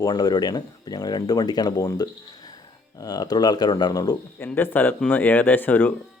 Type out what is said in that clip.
പോകാനുള്ള പരിപാടിയാണ്. അപ്പോൾ ഞങ്ങൾ രണ്ട് വണ്ടിക്കാണ് പോകുന്നത്. അത്രയുള്ള ആൾക്കാരുണ്ടായിരുന്നുള്ളൂ. എന്റെ സ്ഥലത്തുനിന്ന് ഏകദേശം ഒരു